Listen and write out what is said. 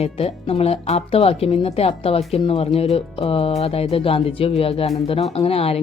നമ്മൾ ആപ്തവാക്യം, ഇന്നത്തെ ആപ്തവാക്യം എന്ന് പറഞ്ഞൊരു, അതായത് ഗാന്ധിജിയോ വിവേകാനന്ദനോ അങ്ങനെ ആരെങ്കിലും.